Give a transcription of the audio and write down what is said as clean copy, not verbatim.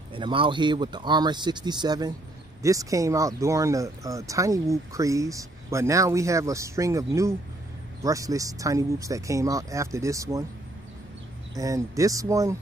And I'm out here with the Arrma 67. This came out during the tiny whoop craze, but now we have a string of new brushless tiny whoops that came out after this one. And this one